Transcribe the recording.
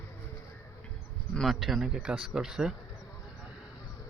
মাঠে অনেকে কাজ করছে।